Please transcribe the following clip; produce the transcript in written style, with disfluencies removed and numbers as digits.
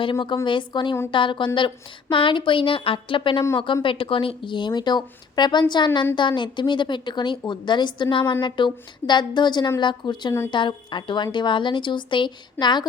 ముఖం వేసుకొని ఉంటారు కొందరు. మాడిపోయిన అట్ల పెనం ముఖం పెట్టుకొని ఏమిటో ప్రపంచాన్నంతా నెత్తి మీద పెట్టుకొని ఉద్ధరిస్తున్నామన్నట్టు దద్దోజనంలా కూర్చొని ఉంటారు. అటువంటి వాళ్ళని చూస్తే నాకు.